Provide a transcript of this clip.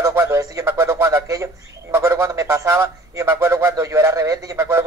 Cuando esto, yo me acuerdo cuando aquello, yo me acuerdo cuando me pasaba, yo me acuerdo cuando yo era rebelde, yo me acuerdo.